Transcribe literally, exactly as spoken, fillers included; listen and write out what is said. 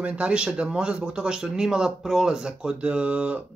Komentariše da možda zbog toga što nije imala prolazak kod